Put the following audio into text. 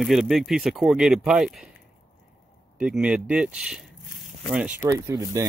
Get a big piece of corrugated pipe, dig me a ditch, run it straight through the dam.